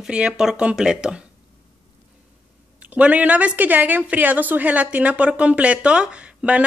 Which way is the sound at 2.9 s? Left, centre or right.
Right.